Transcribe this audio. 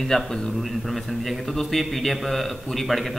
आपको ज़रूर इन्फॉर्मेशन दी जाएगी। तो दोस्तों ये PDF पूरी पढ़ के तो।